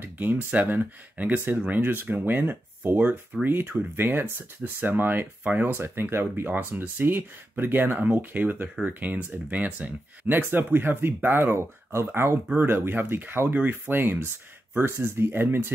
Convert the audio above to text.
To Game 7, and I'm going to say the Rangers are going to win 4-3 to advance to the semifinals. I think that would be awesome to see, but again, I'm okay with the Hurricanes advancing. Next up, we have the Battle of Alberta. We have the Calgary Flames versus the Edmonton